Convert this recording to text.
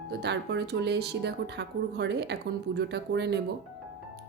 তো তারপরে চলে এসেছি দেখো ঠাকুর ঘরে, এখন পুজোটা করে নেব।